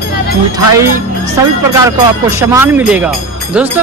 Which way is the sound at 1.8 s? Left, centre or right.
Centre.